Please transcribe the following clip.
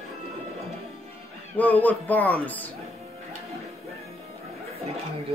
Whoa, look, bombs! Freaking.